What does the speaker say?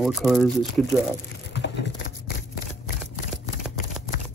What color is this? Good job.